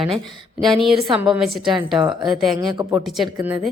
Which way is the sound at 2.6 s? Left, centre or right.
Centre.